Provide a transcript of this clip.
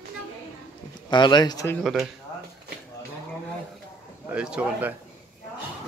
À đây, thấy rồi đây. Đây, trồn đây.